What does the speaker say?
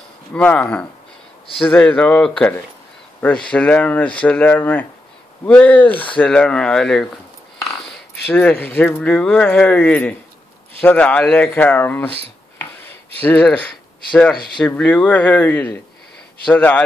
Maaha sidayda oo kale. Wasalaame salaame wasalaamu calaykum. Sheekh Shibli wuxuu yidhi shadacalee ka aamusa. Sheekh Shibli wuxuu yidhi shadaca.